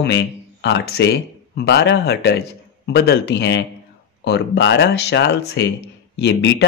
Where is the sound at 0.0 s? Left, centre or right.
Left.